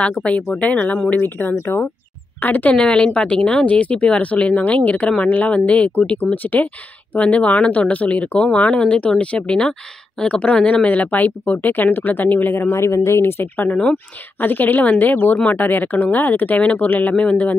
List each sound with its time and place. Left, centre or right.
0.0 s speech: centre
0.6 s speech: left
1.5 s speech: left
2.4 s speech: left
2.7 s speech: centre; by 13.5 s left
14.4 s speech: left